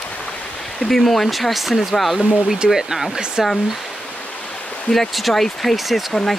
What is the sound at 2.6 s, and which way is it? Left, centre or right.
Speech, centre.